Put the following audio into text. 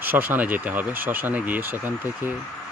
শ্মশানে যেতে হবে। শ্মশানে গিয়ে সেখান থেকে